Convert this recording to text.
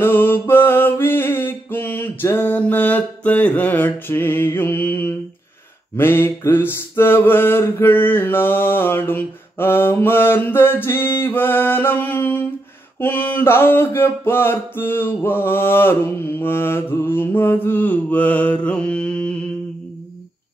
அனுபவிக்கும் ஜனத்தை ரட்சியும். மெய் கிறிஸ்தவர்கள் நாடும் அமர்ந்த ஜீவனம் உண்டாக பார்த்து வாரும் மது மதுவரம்.